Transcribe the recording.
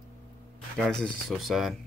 Guys, this is so sad.